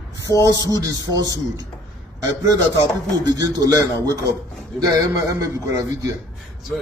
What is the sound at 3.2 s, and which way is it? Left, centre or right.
Speech, right.